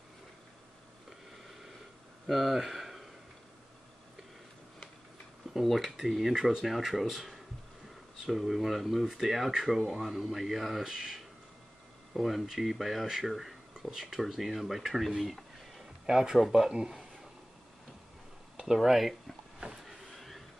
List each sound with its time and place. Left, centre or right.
2.2 s speech: centre
5.5 s speech: centre
16.7 s a sound: centre
18.8 s speech: centre
19.8 s vehicle: centre